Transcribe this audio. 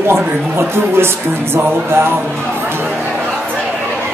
Wondering what the whispering's all about.